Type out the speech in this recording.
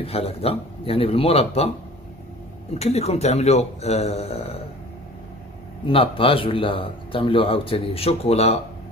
بحال هكذا، يعني بالمربى. يمكن لكم تعملوا nappage ولا تعملوا عاوتاني شوكولا.